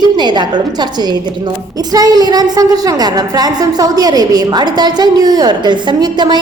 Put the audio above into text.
നേതാക്കളും ചർച്ച ചെയ്തിരുന്നു. ഇസ്രായേൽ ഇറാൻ സംഘർഷം കാരണം ഫ്രാൻസും സൗദി അറേബ്യയും അടുത്ത ആഴ്ച ന്യൂയോർക്കിൽ സംയുക്തമായി